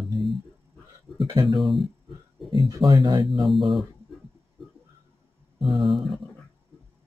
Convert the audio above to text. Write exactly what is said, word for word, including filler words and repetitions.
नहीं है। You can do infinite number of uh,